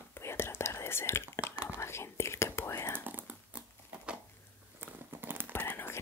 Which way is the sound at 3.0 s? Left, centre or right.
Right.